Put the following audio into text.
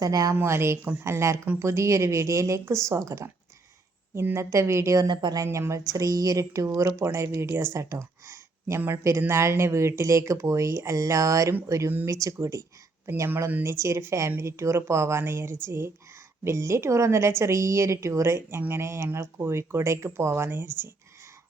അസ്സലാമു അലൈക്കും. എല്ലാവർക്കും പുതിയൊരു വീഡിയോയിലേക്ക് സ്വാഗതം. ഇന്നത്തെ വീഡിയോ എന്ന് പറഞ്ഞാൽ നമ്മൾ ചെറിയൊരു ടൂറ് പോണ ഒരു വീഡിയോസ് കേട്ടോ. നമ്മൾ പെരുന്നാളിന് വീട്ടിലേക്ക് പോയി എല്ലാവരും ഒരുമിച്ച് കൂടി. അപ്പം നമ്മളൊന്നിച്ച് ഒരു ഫാമിലി ടൂറ് പോകാമെന്ന് വിചാരിച്ച്. വലിയ ടൂറൊന്നുമില്ല, ചെറിയൊരു ടൂറ്. അങ്ങനെ ഞങ്ങൾ കോഴിക്കോടേക്ക് പോകാമെന്ന് വിചാരിച്ച്.